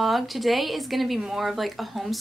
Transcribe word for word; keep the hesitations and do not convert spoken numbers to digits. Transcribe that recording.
Today is going to be more of like a home